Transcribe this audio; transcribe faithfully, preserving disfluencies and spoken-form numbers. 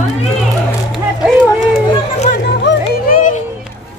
Happy Holi.